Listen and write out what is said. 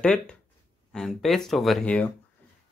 It and paste over here.